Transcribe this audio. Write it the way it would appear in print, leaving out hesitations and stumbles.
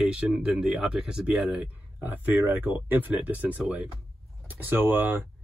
Then the object has to be at a theoretical infinite distance away. So.